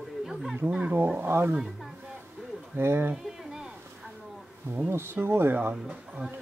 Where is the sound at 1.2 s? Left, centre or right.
Right.